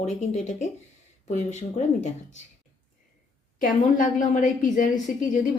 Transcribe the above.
পরে কিন্তু এটাকে পরিবেশন করে আমি দেখাচ্ছি। কেমন লাগলো আমার এই পিৎজা রেসিপি? যদি